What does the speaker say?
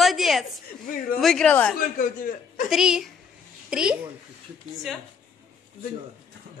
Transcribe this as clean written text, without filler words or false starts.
Молодец. Выиграла. Выиграла. Сколько у тебя? 3. 3? Больше, 4. Все? Все.